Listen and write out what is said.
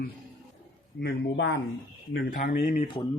หนึ่งหมู่บ้านหนึ่งทางนี้มีผล